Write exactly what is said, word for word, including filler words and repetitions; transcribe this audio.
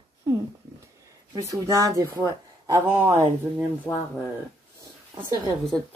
Hmm. Je me souviens des fois, avant, elle venait me voir. Euh... Ah, c'est vrai, vous êtes.